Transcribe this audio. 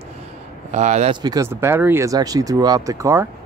That's because the battery is actually throughout the car.